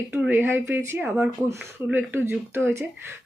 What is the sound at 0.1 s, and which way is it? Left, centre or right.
Speech, right.